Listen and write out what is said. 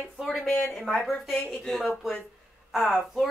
Florida man and my birthday, it came up with Florida.